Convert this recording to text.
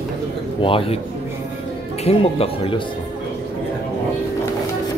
와, 이 케이크 먹다 걸렸어.